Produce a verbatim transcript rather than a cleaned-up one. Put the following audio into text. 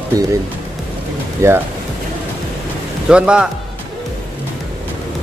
Birin. Ya. Cuman Pak.